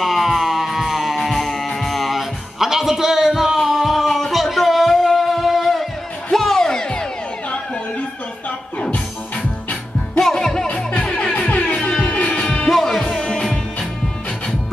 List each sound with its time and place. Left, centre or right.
0.0 s music: centre
8.9 s music: left
10.2 s music: centre
10.9 s music: left
12.6 s music: centre